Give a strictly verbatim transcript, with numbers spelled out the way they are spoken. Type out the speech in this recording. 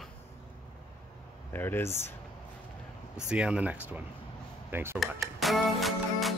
There it is. We'll see you on the next one. Thanks for watching.